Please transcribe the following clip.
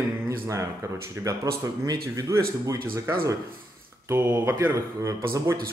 Не знаю, короче, ребят, просто имейте в виду, если будете заказывать, то, во-первых, позаботьтесь.